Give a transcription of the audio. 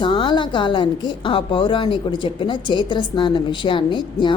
చాలా కాలానికి ఆ పౌరాణికుడు చెప్పిన చైత్ర స్నానం విషయాన్ని.